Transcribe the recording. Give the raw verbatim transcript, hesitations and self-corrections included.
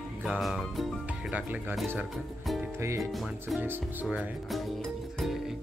गा हे टाकलं गादीसारखं, तिथेही एक माणसाची सोय आहे. आणि इथे एक.